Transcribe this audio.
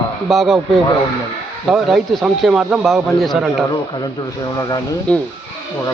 బాగా ఉపయోగపడుతుంది. రైతు సంక్షేమార్థం బాగా పనిచేశారంటారు. కరెంటు విషయంలో కానీ. ఒక.